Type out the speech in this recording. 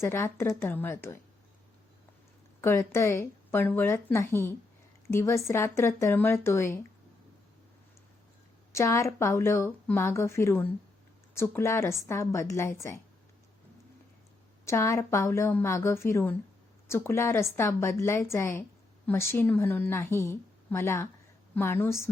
रात्र तळमळतोय. कळतंय पण वळत नाही, दिवस रात्र तळमळतोय. चार पावलं मागं फिरून चुकला रस्ता बदलायचाय. चार पावलं मागं फिरून चुकला रस्ता बदलायचाय. मशीन म्हणून नाही, मला माणूस.